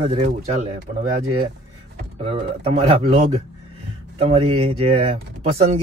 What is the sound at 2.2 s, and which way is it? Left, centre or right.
Speech, centre.